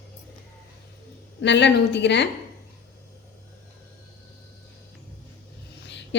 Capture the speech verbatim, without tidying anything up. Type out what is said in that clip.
நல்லா ஊற்றிக்கிறேன்.